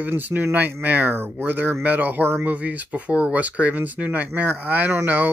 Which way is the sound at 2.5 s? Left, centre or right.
Right.